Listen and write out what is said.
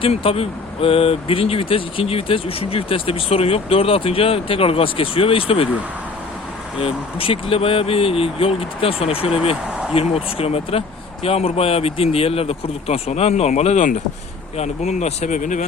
Tabii birinci vites, ikinci vites, üçüncü viteste bir sorun yok. Dörde atınca tekrar gaz kesiyor ve istop ediyor. Bu şekilde bayağı bir yol gittikten sonra şöyle bir 20-30 kilometre yağmur bayağı bir dindi, yerlerde kuruduktan sonra normale döndü. Yani bunun da sebebini ben